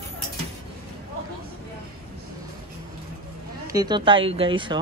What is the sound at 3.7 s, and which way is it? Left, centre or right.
Speech, centre.